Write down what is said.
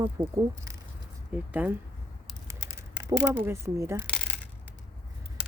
보고 일단 뽑아 보겠습니다.